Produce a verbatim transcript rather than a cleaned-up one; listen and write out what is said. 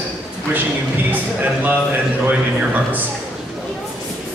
Wishing you peace and love and joy in your hearts.